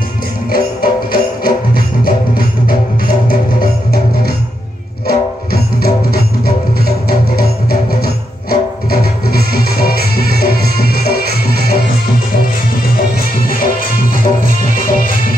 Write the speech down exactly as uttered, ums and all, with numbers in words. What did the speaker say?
(no speech)